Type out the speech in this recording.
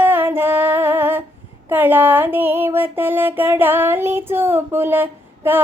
గాథ. కళాదేవతల కడాలి చూపుల.